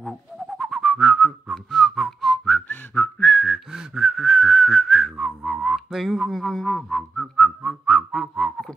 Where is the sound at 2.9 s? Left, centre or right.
Left.